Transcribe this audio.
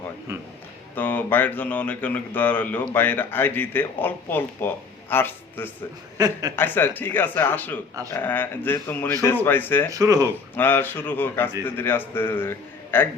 হয়। তো ভাইয়ের জন্য অনেক অনেক দোয়া রইলো। ভাইয়ের আইডিতে অল্প অল্প আসতেছে। আচ্ছা ঠিক আছে, আসুক, যেহেতু মনিটাইজ পাইছে, শুরু হোক, শুরু হোক আস্তে ধীরে আস্তে ধীরে। এক।